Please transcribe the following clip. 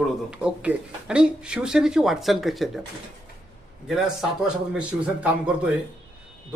होतो. ओके, आणि शिवसेनेची वाटचाल कशी आहे आपली? गेल्या 7 वर्षापासून मी शिवसेनेत काम करतोय.